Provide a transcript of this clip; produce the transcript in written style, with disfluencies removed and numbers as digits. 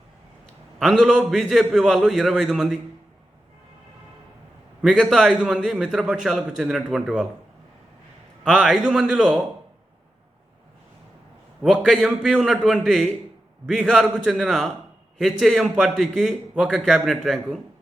అందులో బీజేపీ వాళ్ళు 25 మంది, మిగతా 5 మంది మిత్రపక్షాలకు చెందినటువంటి వాళ్ళు. ఆ 5 మందిలో ఒక్క ఎంపీ ఉన్నటువంటి బీహార్కు చెందిన హెచ్ఏఎం పార్టీకి ఒక క్యాబినెట్ ర్యాంకు.